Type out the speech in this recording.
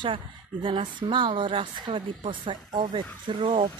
I da nas malo rashladi posle ove tropske.